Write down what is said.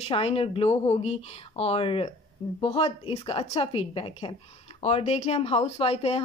Shine और glow होगी और बहुत इसका अच्छा फीडबैक है। और देख लें, हम हाउस वाइफ हैं।